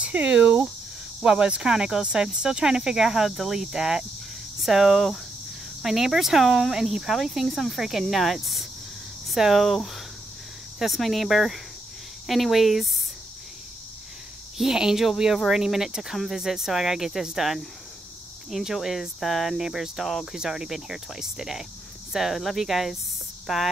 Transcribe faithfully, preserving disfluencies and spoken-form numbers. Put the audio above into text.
To Wawa's Chronicles, so I'm still trying to figure out how to delete that. So my neighbor's home and he probably thinks I'm freaking nuts. So that's my neighbor. Anyways, yeah, Angel will be over any minute to come visit, so I gotta get this done. Angel is the neighbor's dog who's already been here twice today. So love you guys. Bye.